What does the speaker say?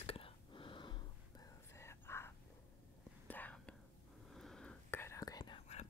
Gonna move it up, down. Good, okay, now I'm gonna.